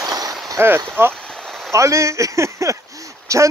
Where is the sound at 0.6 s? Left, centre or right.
Right.